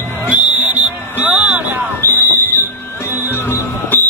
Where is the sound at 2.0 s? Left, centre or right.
Left.